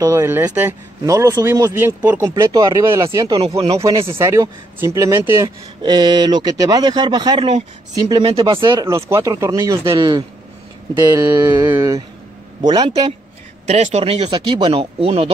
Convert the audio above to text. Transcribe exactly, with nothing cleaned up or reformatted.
Todo el este. No lo subimos bien por completo arriba del asiento, no fue, no fue necesario. Simplemente eh, lo que te va a dejar bajarlo simplemente va a ser los cuatro tornillos del, del volante, tres tornillos aquí, bueno, uno, dos.